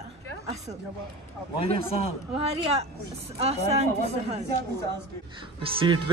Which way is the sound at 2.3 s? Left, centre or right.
Centre.